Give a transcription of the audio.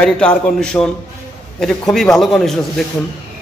গাড়ির tyre condition, এটা খুবই ভালো কন্ডিশন আছে দেখুন।